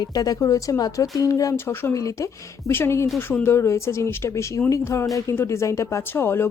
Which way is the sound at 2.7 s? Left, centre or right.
Left.